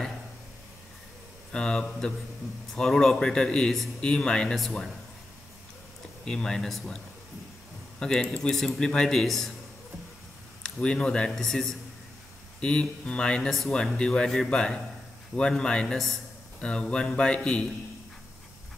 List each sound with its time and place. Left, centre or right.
1.5 s speech: centre
6.2 s speech: centre
8.0 s speech: centre
10.6 s speech: centre
12.5 s speech: centre